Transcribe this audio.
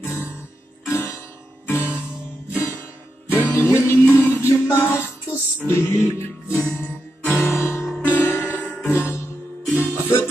And when you moved your mouth to speak, I felt.